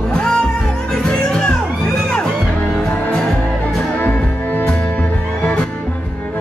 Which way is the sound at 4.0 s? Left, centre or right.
Left.